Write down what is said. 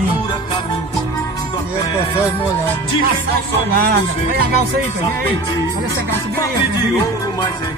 É passagem molhada. Passagem molhada. Olha a calça aí, Pedro. Aí. Olha essa calça bem aí, ó.